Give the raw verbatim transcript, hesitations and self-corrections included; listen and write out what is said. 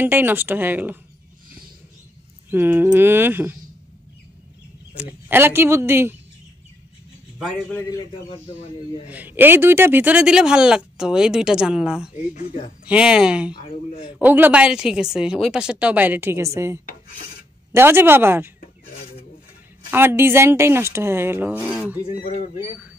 টাই নষ্ট হয়ে গেল। হুম হুম। এলা কি বুদ্ধি? বাইরে করে দিলে তো আবার তোমার ইয়ে। এই দুইটা ভিতরে দিলে ভাল লাগতো, এই দুইটা জানলা। এই দুইটা? হ্যাঁ, আর ওগুলো? ওগুলো বাইরে ঠিক আছে, ওই পাশেরটাও বাইরে ঠিক আছে। দেওয়া যাবে আবার। আমার ডিজাইনটাই নষ্ট হয়ে গেল। ডিজাইন করে করবে।